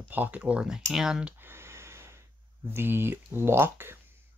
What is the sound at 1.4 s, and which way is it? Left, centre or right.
Snort, right.